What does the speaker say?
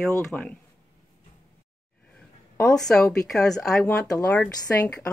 old one. Also, because I want the large sink